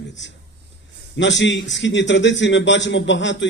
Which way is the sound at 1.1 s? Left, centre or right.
Left.